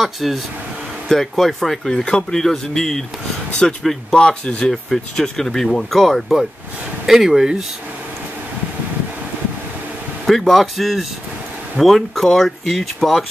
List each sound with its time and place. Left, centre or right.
0.0 s speech: centre
4.8 s speech: centre
7.1 s speech: centre
10.4 s speech: centre